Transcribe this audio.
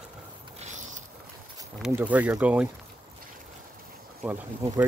I wonder where you're going. Well, I know where